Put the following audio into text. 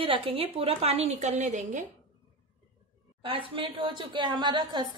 रखेंगे, पूरा पानी निकलने देंगे। 5 मिनट हो चुके हैं, हमारा खसखस।